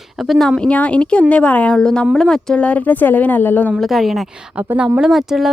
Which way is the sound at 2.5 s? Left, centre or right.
Left.